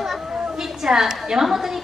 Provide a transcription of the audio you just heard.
ピッチャー山本に。